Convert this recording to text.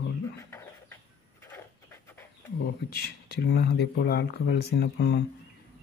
OH, சரிங்களா? அதே போல் alcohols என்ன பண்ணும்?